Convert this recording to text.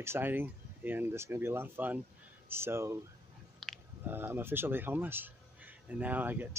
Exciting, and it's going to be a lot of fun. So I'm officially homeless, and now I get